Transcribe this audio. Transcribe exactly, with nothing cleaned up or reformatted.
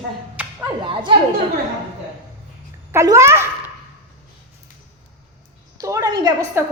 আমার রাজা। সুন্দর করে হাত দিতে হয়। কালুয়া, তোর আমি ব্যবস্থা।